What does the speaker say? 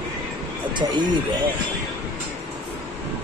अच्छा, ई।